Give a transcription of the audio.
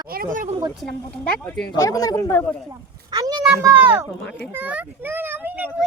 এরকম এরকম করছিলাম প্রথম, দেখ এরকম এরকম ভাবে করছিলাম। আমি নামবো। দেখো মাকে। না না, আমি।